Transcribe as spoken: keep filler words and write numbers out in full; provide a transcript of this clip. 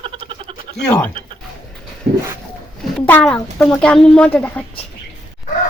কি হয়? দাঁড়াও, তোমাকে আমি মজা দেখাচ্ছি।